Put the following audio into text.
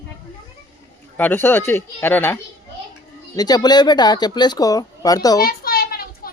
కడుస్తుంది వచ్చి కరోనా. నీ చెప్పులేవు బేటా, చెప్పులేసుకో, పడతావు.